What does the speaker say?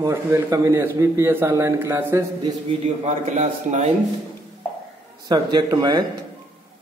Most welcome in SBPS online classes. This video for class 9th, subject math.